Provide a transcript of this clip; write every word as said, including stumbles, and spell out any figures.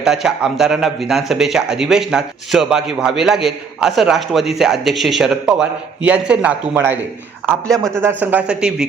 गटाच्या आमदारांना विधानसभेच्या अधिवेशनात सहभागी व्हावे लागेल, असं राष्ट्रवादीचे अध्यक्ष शरद पवार यांचे नातू म्हणाले. आपल्या मतदारसंघासाठी.